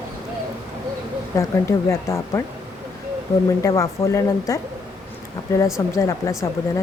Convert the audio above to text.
झाकण ठेवूया आता आपण. 2 मिनटं वाफवल्यानंतर आपल्याला समजेल आपला साबुदाणा.